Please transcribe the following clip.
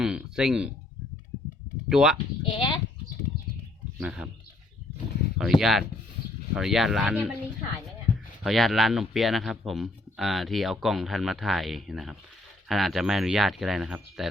ซิ่ง จั๊ว เอ๊ะ นะครับ ขออนุญาตร้าน เนี่ยมันมีขายไหมเนี่ย ขออนุญาตร้านนมเปี๊ยะนะครับ ผมที่เอากล้องท่านมาถ่ายนะครับท่านอาจจะไม่อนุญาตก็ได้นะครับ แต่